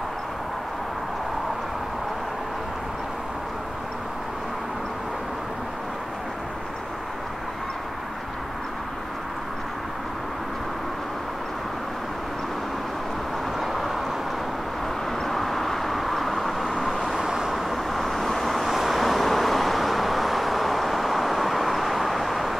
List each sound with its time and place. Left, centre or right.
13.6 s vehicle: centre
15.2 s vehicle: centre
17.2 s vehicle: centre
17.6 s vehicle: centre